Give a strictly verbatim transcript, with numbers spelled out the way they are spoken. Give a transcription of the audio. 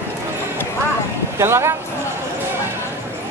Jalan Kang.